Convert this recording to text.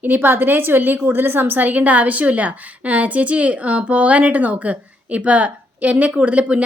ഇനിയിപ്പോൾ അതിനെ ചൊല്ലി കൂടുതൽ സംസാരിക്കേണ്ട ആവശ്യമില്ല. ചേച്ചി പോകാനായിട്ട് നോക്ക്. ഇപ്പം എന്നെ കൂടുതൽ.